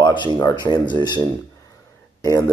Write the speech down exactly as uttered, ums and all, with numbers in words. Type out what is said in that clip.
Watching our transition and the